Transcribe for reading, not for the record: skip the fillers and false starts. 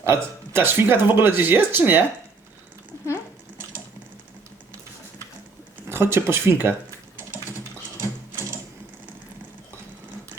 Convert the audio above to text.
A ta świnka to w ogóle gdzieś jest, czy nie? Mhm. Chodźcie po świnkę.